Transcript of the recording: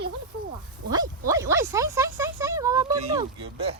Jag håller på. โอ้ยโอ้ยโอ้ยใส่ใส่ใส่ใส่ว่าเบิ่งดู Jordgubbe.